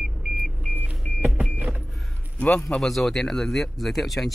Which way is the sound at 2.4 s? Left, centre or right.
Left.